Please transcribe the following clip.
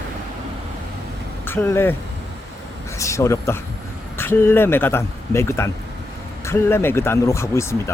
칼레, 어렵다. 칼레 메그단으로 가고 있습니다.